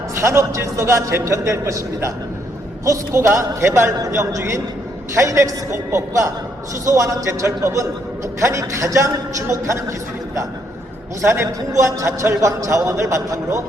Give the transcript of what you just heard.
산업 질서가 재편될 것입니다. 포스코가 개발 운영 중인 파이넥스 공법과 수소환원 제철법은 북한이 가장 주목하는 기술입니다. 부산의 풍부한 자철광 자원을 바탕으로